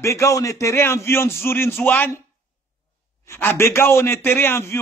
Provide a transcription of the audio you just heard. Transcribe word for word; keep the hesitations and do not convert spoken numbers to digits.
Abega onetere avion nzuri nzuani. Abega onetere avion.